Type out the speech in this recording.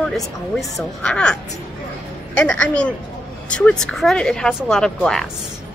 Is always so hot. And I mean, to its credit, it has a lot of glass.